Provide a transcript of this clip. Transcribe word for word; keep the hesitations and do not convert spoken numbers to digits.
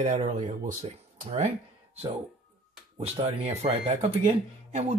Out earlier. We'll see. All right. So we're starting the air fryer back up again, and we'll